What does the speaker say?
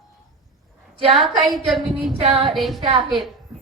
ज्या काही जमिनीच्या रेषा आहेत.